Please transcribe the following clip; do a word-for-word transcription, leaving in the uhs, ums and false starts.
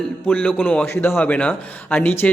পড়লেও কোনো অসুবিধা হবে না। আর নিচে।